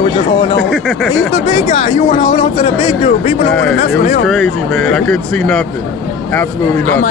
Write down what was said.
Was just holding on. He's the big guy. You want to hold on to the big dude. People don't want to mess with him. It was crazy, man. I couldn't see nothing. Absolutely nothing.